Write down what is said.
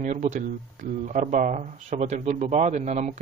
يربط الأربع chapters دول ببعض، ان أنا ممكن.